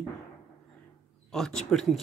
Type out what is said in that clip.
اَتھ چھِ پٮ۪ٹھ کَنۍ۔